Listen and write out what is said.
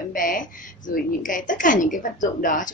Em bé, rồi tất cả những cái vật dụng đó.